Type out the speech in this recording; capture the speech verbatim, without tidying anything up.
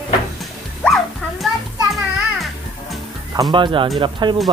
반바지잖아. 반바지 아니라 팔부.